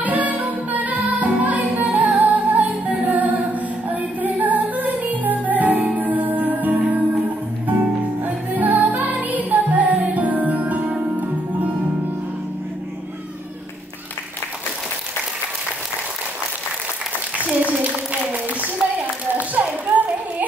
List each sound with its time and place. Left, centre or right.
0.0 s music: right
8.2 s music: right
17.6 s a sound: right